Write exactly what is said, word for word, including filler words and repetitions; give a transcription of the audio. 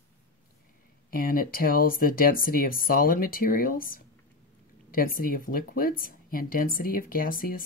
And it tells the density of solid materials, density of liquids, and density of gaseous.